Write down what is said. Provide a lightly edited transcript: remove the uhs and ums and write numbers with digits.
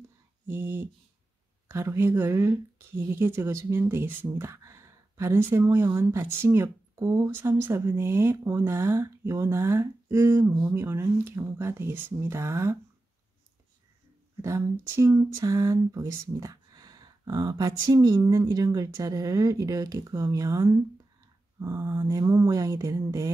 이 가로획을 길게 적어주면 되겠습니다. 바른세 모형은 받침이 없고 3, 4분의 오나 요나 으 모음이 오는 경우가 되겠습니다. 그 다음 칭찬 보겠습니다. 받침이 있는 이런 글자를 이렇게 그으면 네모 모양이 되는데.